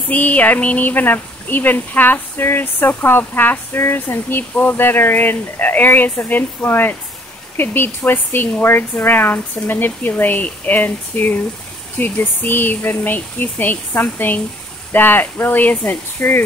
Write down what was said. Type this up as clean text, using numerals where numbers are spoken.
I mean, even pastors, so-called pastors and people that are in areas of influence could be twisting words around to manipulate and to deceive and make you think something that really isn't true.